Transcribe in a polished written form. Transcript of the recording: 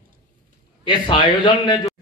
इस आयोजन ने जो।